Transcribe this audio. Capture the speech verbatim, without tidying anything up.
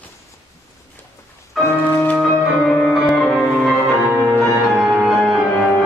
(no speech)